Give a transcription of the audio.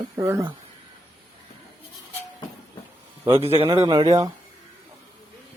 Lockie ചെക്കനെ എടുക്കണ video.